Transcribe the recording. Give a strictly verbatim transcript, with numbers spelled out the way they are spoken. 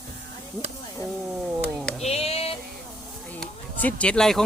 โอ้ สิบเจ็ดไร่ของ